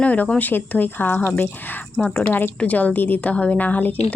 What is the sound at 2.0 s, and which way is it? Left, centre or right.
A woman's voice, centre.